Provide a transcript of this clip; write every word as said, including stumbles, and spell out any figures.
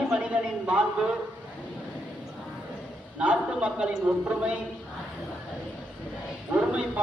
மனிதனின் மாண்பு, நாட்டு மக்களின் ஒற்றுமை, ஒருமைப்பாடு.